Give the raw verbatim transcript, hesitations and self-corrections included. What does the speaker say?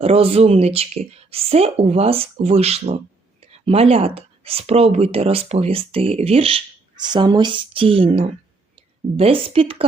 Розумнички, все у вас вийшло. Малята, спробуйте розповісти вірш самостійно, без підказок.